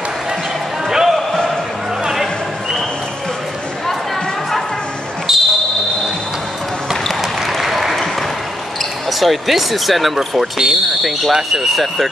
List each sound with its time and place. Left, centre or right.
0.8 s basketball bounce: centre
5.3 s basketball bounce: centre
7.1 s applause: centre
9.2 s speech: centre